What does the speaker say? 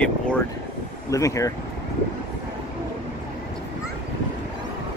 Get bored living here.